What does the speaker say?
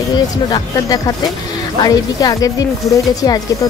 লেগে গেছিলো ডাক্তার দেখাতে। আর এদিকে আগের দিন ঘুরে গেছি, আজকে তো।